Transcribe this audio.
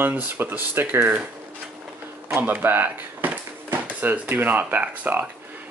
Ones with a sticker on the back. It says do not backstock.